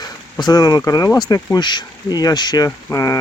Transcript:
Посадили ми кореневласний кущ, і я ще